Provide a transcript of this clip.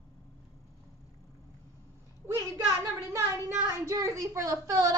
We've got number to 99 jersey for the Philadelphia.